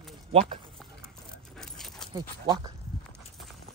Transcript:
Walk. Hey, walk.